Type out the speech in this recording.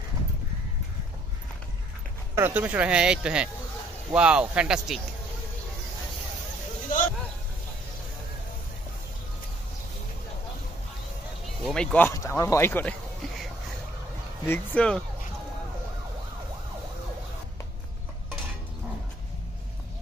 তুমি সরো, হ্যাঁ এই তো, হ্যাঁ, wow fantastic. Oh my god, আমার ভয় করে, দেখছো?